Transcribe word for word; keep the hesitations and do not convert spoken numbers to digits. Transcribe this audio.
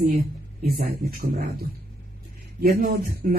I zajedničkom radu. Jedno od